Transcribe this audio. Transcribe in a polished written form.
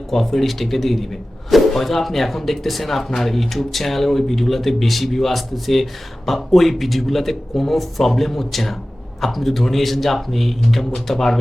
Copyright স্ট্রাইকটা দিয়ে দিবে। হয়তো আপনি এখন দেখতেছেন আপনার ইউটিউব চ্যানেলের ওই ভিডিওগুলোতে বেশি ভিউ আসতেছে বা ওই ভিডিওগুলোতে কোনো প্রবলেম হচ্ছে না, আপনি তো ধরে নিয়েছেন যে আপনি ইনকাম করতে পারবেন।